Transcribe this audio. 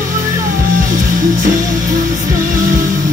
Uczekam stąd.